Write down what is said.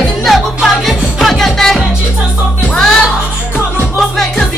Never fucking. I got that. What? Call no boss man 'cause he.